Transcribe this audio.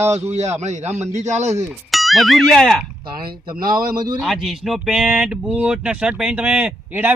આવ્યો છું યાર, હમણાં હીરા મંદી ચાલે છે. મજૂરી આયા? તાણે તમને આવે મજૂરી? આ જીન્સનો પેન્ટ, બૂટ ને શર્ટ પહેરીને તમે એડા.